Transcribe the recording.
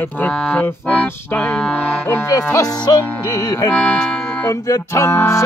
Brücke von Stein und wir fassen die Hände und wir tanzen.